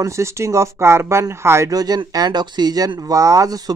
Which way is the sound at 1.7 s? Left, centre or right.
Right.